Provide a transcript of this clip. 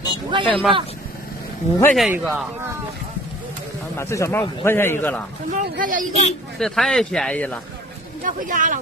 5块钱一个。 5块钱一个啊！哎呀妈，这小猫5块钱一个了。小猫5块钱一个。这太便宜了。你该回家了。